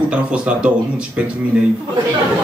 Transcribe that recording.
Am fost la două nunți și pentru mine e.